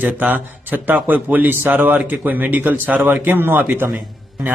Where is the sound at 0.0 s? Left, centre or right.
Right.